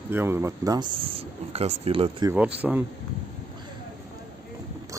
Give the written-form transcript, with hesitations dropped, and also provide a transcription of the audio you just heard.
היום זה מתנ"ס, מרכז קהילתי וולפסון.